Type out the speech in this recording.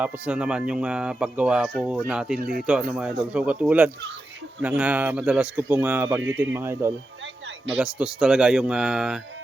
Tapos na naman yung paggawa po natin dito, ano mga idol. So katulad ng madalas ko pong banggitin mga idol, magastos talaga yung